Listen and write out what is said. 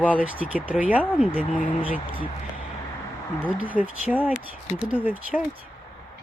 Бували ж тільки троянди в моєму житті. Буду вивчать, буду вивчать.